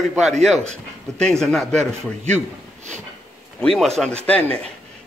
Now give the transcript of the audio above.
Everybody else, but things are not better for you. We must understand that.